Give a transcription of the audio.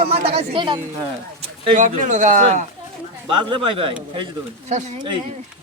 হ্যাঁ, এই যে দেখুন, বাজলে ভাই ভাই, এই যে দেখুন, এই যে।